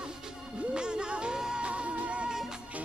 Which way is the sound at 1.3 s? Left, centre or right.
Centre.